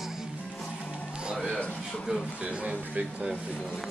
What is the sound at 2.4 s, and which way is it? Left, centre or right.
Speech, right.